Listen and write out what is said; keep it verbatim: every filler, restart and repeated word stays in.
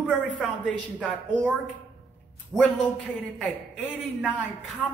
Newberry Foundation dot org. We're located at eighty-nine Common.